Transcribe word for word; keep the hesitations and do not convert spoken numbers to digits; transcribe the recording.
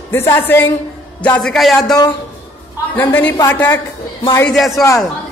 Disha Singh, Jajika Yadav, Nandini Pathak, Mahi Jaiswal.